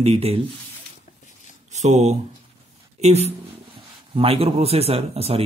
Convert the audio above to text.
Detail. So if microprocessor, sorry,